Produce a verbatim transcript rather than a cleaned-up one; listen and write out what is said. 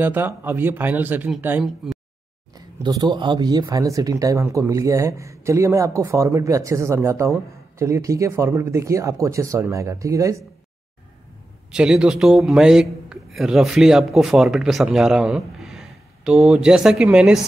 था। अब ये final setting time दोस्तों, अब ये final setting time हमको मिल गया है। चलिए मैं आपको फॉर्मेट पे अच्छे से समझाता हूँ। चलिए ठीक है, फॉर्मेट पे देखिए आपको अच्छे से समझ में आएगा। ठीक है गाइस, चलिए दोस्तों मैं एक रफली आपको फॉर्मेट पे समझा रहा हूँ। तो जैसा कि मैंने।